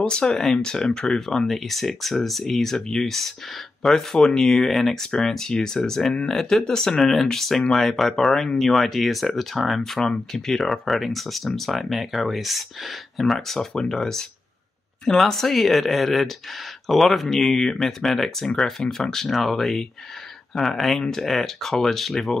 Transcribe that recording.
Also aimed to improve on the SX's ease of use, both for new and experienced users, and it did this in an interesting way by borrowing new ideas at the time from computer operating systems like Mac OS and Microsoft Windows. And lastly, it added a lot of new mathematics and graphing functionality aimed at college level.